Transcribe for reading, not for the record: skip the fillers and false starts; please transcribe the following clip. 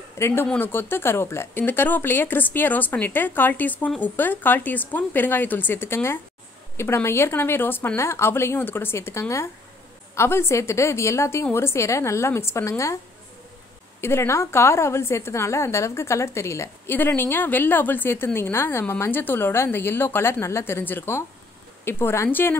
2-3 கொத்து கருவேப்பிலை. இந்த கருவேப்பிலையை கிறிஸ்பியாக ரோஸ்ட் பண்ணிட்டு 1/4 டீஸ்பூன் உப்பு, 1/4 டீஸ்பூன் பெருங்காயத்தூள் சேர்த்துக்கோங்க. இப்போ நம்ம ஏற்கனவே ரோஸ்ட் பண்ண அவலையும் இது கூட சேர்த்துக்கோங்க. அவல் சேர்த்துட்டு இது எல்லாத்தையும் ஒரு சேர நல்லா மிக்ஸ் பண்ணுங்க. இதில் நான் கார அவல் சேர்த்ததுனால அந்த அளவுக்கு கலர் தெரியல. இதில் நீங்கள் வெள்ளை அவல் சேர்த்துருந்தீங்கன்னா நம்ம மஞ்சத்தூளோட அந்த எல்லோ கலர் நல்லா தெரிஞ்சிருக்கும். இப்போ ஒரு 5